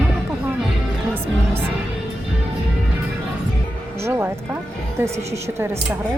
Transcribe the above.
Ну, непогано, плюс-мінус. Жилетка 1400 гривень.